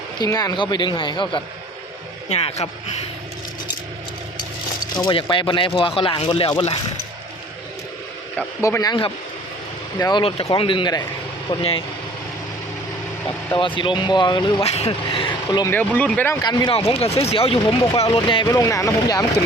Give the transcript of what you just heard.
ทีมงานเขาไปดึงให้เขาก็ ยากครับ เขาบ่อยากไปปานใดเพราะว่าเขาล้างรถแล้วเบิดล่ะ ครับบ่เป็นหยังครับ เดี๋ยวรถเจ้าของดึงก็ได้รถใหญ่ ครับแต่ว่าสิลมบ่หรือว่า บ่ลมเดี๋ยวรุ่นไปนำกันพี่น้องผมก็เสียวๆอยู่ผมบ่ค่อยเอารถใหญ่ไปลงน้ำนะผมอยากมันขึ้น